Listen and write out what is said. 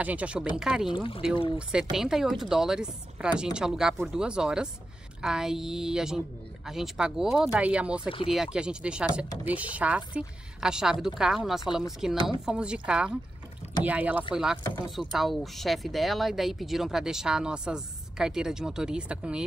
A gente achou bem carinho, deu 78 dólares pra gente alugar por 2 horas. Aí a gente pagou, daí a moça queria que a gente deixasse a chave do carro, nós falamos que não, fomos de carro. E aí ela foi lá consultar o chefe dela e daí pediram pra deixar nossas carteiras de motorista com ele.